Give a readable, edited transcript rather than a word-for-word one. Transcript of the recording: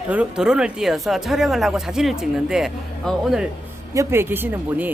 드론을 띄어서 촬영을 하고 사진을 찍는데 오늘 옆에 계시는 분이.